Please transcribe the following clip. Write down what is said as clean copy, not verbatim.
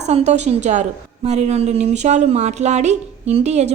సంతోషించారు. మరి 2 నిమిషాలు మాట్లాడి ఇంటి.